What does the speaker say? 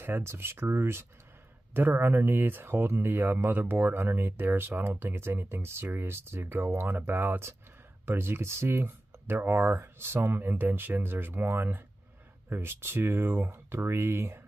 Heads of screws that are underneath, holding the motherboard underneath there, so I don't think it's anything serious to go on about. But as you can see, there are some indentions. There's one, there's two, three.